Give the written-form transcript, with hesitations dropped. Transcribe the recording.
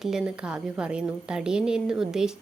പറ്റില്ലെന്ന് കാവ്യ പറയുന്നു. തടിയൻ എന്ന് ഉദ്ദേശിച്ചത്.